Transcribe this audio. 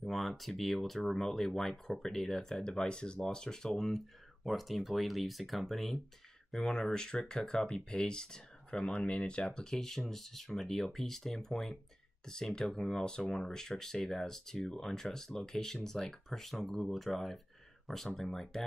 We want to be able to remotely wipe corporate data if that device is lost or stolen, or if the employee leaves the company. We want to restrict cut, copy, paste from unmanaged applications, just from a DLP standpoint. The same token, we also want to restrict save as to untrusted locations like personal Google Drive or something like that.